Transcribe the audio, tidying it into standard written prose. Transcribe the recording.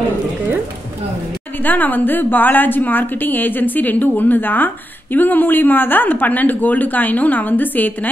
தான் நான் வந்து பாலாஜி மார்க்கெட்டிங் ஏஜென்சி ரெண்டும் ஒன்று தான். இவங்க மூலியமாக தான் அந்த 12 கோல்டு காயினும் நான் வந்து சேர்த்துனேன்.